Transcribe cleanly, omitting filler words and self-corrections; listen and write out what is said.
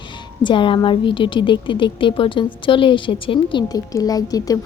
যারা আমার ভিডিওটি দেখতে দেখতে এ পর্যন্ত চলে এসেছেন কিন্তু একটি লাইক দিতে